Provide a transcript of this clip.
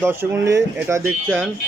দর্শক মণ্ডলী, এটা দেখছেন।